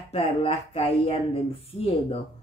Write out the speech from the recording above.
Perlas caían del cielo.